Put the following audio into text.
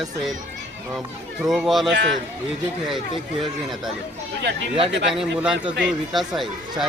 असेल, थ्रोबॉल असेल, हे जे खेळ आहेत ते खेळ घेण्यात आले. या ठिकाणी मुलांचा जो विकास आहे.